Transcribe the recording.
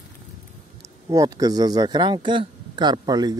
Лодка за захранка, карпали.